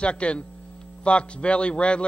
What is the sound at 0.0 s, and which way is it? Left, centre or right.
A man's voice, left.